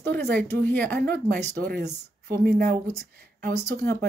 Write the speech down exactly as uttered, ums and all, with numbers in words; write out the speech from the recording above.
Stories I do here are not my stories. For me now, ukuthi I was talking about.